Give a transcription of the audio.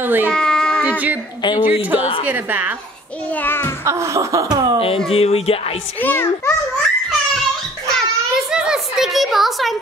Did your toes get a bath? Yeah. Oh. And did we get ice cream? This is a sticky ball, so I'm